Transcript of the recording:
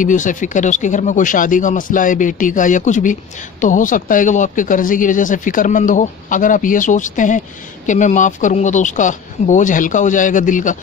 भी उसे फ़िक्र है, उसके घर में कोई शादी का मसला है, बेटी का या कुछ भी, तो हो सकता है कि वो आपके कर्ज़े की वजह से फ़िक्रमंद हो। अगर आप ये सोचते हैं कि मैं माफ़ करूँगा तो उसका बोझ हल्का हो जाएगा दिल का।